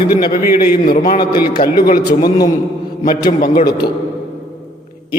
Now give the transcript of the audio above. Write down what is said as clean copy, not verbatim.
നബവിയുടെയും നിർമ്മാണത്തിൽ കല്ലുകൾ ചുമന്നും മറ്റും പങ്കെടുത്തു.